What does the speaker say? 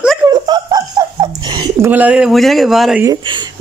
गोला दे मुंह च ना कोई बाहर आई।